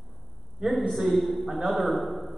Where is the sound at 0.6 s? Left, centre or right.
Centre.